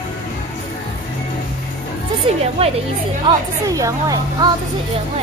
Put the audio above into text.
这是原味的意思哦，这是原味哦，这是原味。